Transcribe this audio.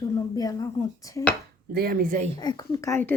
জন্য বেলা হচ্ছে। দে আমি যাই। এখন কাইটে।